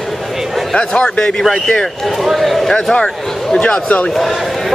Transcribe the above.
That's heart, baby, right there. That's heart. Good job, Sully.